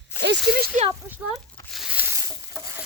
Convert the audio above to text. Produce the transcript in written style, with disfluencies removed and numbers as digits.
Eskimiş diye yapmışlar.